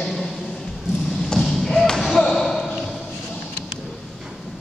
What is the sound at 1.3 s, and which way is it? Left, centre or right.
Basketball bounce, centre.